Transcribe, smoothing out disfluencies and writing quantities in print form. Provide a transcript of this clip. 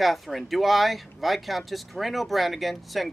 Catherine, do I, Viscountess Corinne O'Branigan, send